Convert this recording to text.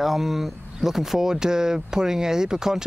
I'm looking forward to putting a heap of content.